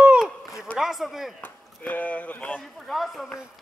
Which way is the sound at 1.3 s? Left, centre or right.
Centre.